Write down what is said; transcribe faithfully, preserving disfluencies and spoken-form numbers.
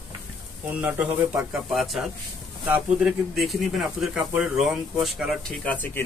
ওড়নাটা হবে পাক্কা পাঁচ হাত। তা আপনাদের কিন্তু দেখে নেবেন আপনাদের কাপড়ের রং কস কালার ঠিক আছে কিনা।